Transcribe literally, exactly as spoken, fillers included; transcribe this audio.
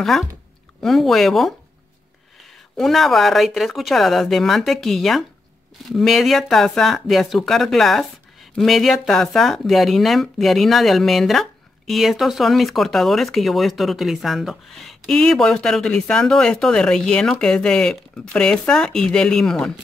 Un huevo, una barra y tres cucharadas de mantequilla, media taza de azúcar glass, media taza de harina, de harina de almendra. Y estos son mis cortadores que yo voy a estar utilizando. Y voy a estar utilizando esto de relleno que es de fresa y de limón.